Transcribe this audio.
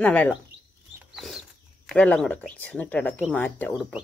എന്നാ വെള്ളം കൂടെ കഴിച്ചു. എന്നിട്ട് ഇടയ്ക്ക് മാറ്റാം ഉടുപ്പ്.